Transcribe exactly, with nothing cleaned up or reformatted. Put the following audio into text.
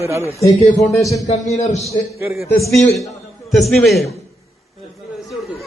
A K foundation convener തസ്നീ- തസ്നീമയെ.